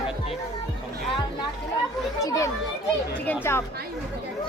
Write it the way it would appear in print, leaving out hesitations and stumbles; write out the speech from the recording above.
খাচ্ছি সঙ্গে। Chicken chaap.